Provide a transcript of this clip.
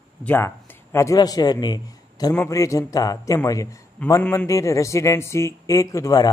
જ્યાં રાજુલા શહેરની ધર્મપ્રિય જનતા તેમજ મન મંદિર રેસિડેન્સી 1 દ્વારા.